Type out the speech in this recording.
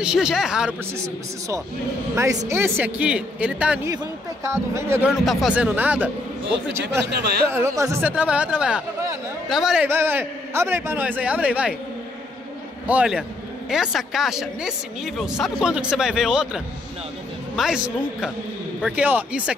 Já é raro por si só. Mas esse aqui, ele tá a nível impecável. O vendedor não tá fazendo nada. Vou pedir pra... Vou fazer você trabalhar. Trabalhei, vai, vai. Abre aí pra nós aí, abre aí, vai. Olha, essa caixa, nesse nível, sabe quando que você vai ver outra? Não, não vejo. Mais nunca. Porque, ó, isso aqui